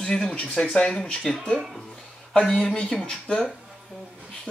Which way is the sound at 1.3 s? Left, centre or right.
Centre.